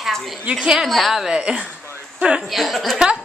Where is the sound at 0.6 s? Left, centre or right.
Centre.